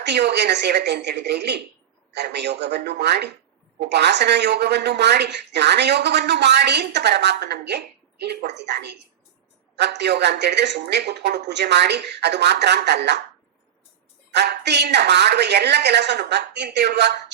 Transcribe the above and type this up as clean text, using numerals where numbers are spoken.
ಯೋಗೇನ ಸೇವತೆ ಅಂತ ಹೇಳಿದ್ರೆ ಇಲ್ಲಿ ಕರ್ಮಯೋಗವನ್ನು ಮಾಡಿ, ಉಪಾಸನಾ ಯೋಗವನ್ನು ಮಾಡಿ, ಜ್ಞಾನ ಯೋಗವನ್ನು ಮಾಡಿ ಅಂತ ಪರಮಾತ್ಮ ನಮ್ಗೆ ಹೇಳಿಕೊಡ್ತಿದ್ದಾನೆ. ಭಕ್ತಿ ಯೋಗ ಅಂತ ಹೇಳಿದ್ರೆ ಸುಮ್ನೆ ಕೂತ್ಕೊಂಡು ಪೂಜೆ ಮಾಡಿ ಅದು ಮಾತ್ರ ಅಂತ ಅಲ್ಲ. ಭಕ್ತಿಯಿಂದ ಮಾಡುವ ಎಲ್ಲ ಕೆಲಸವನ್ನು, ಭಕ್ತಿ ಅಂತ ಹೇಳುವ.